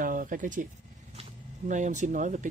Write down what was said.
Chào các anh chị. Hôm nay em xin nói về cái.